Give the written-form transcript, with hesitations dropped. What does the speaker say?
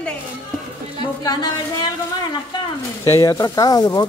Buscando a ver si hay algo más en las cajas, miren. Si hay otra caja, supongo.